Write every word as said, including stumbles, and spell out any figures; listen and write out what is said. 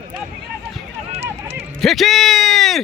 ফিকির।